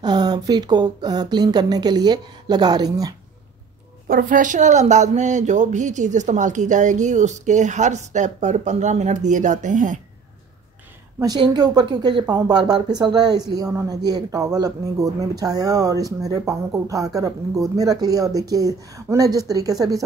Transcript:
Feet को clean करने के लिए लगा रही हैं। प्रोफेशनल अंदाज में जो भी चीज़ इस्तेमाल की जाएगी उसके हर स्टेप पर 15 मिनट दिए जाते हैं। मशीन के ऊपर क्योंकि ये पाँव बार बार फिसल रहा है, इसलिए उन्होंने जी एक टॉवल अपनी गोद में बिछाया और इस मेरे पाँव को उठाकर अपनी गोद में रख लिया। और देखिए उन्हें जिस तरीके से भी।